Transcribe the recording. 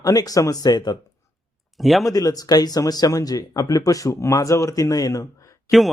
अनेक समस्या येतात. यामधीलच काही समस्या म्हणजे आपले पशु माजावरती न येणं किंवा.